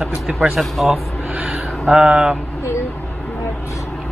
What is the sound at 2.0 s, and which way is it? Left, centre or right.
Speech, centre.